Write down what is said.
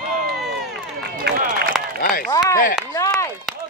Nice catch. Nice.